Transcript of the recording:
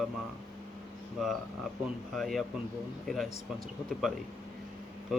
মা বা আপন ভাই, আপন বোন, এরা স্পন্সর হতে পারে। তো।